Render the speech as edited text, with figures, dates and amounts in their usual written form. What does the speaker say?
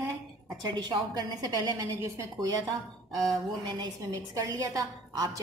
है। अच्छा, dish out करने से पहले मैंने जो इसमें खोया था वो मैंने इसमें मिक्स कर लिया था। आप।